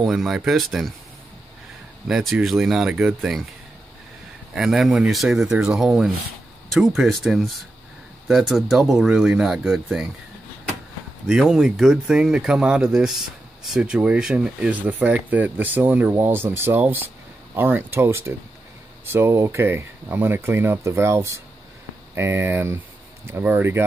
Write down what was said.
In my piston. That's usually not a good thing. And then when you say that there's a hole in two pistons, that's a double really not good thing. The only good thing to come out of this situation is the fact that the cylinder walls themselves aren't toasted. So, okay, I'm going to clean up the valves, and I've already got